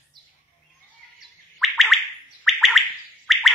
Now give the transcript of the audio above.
(no speech)